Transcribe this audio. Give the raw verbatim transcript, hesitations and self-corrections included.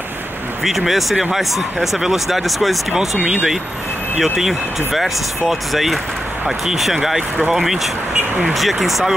O vídeo mesmo seria mais essa velocidade das coisas que vão sumindo aí. E eu tenho diversas fotos aí aqui em Xangai que provavelmente um dia, quem sabe,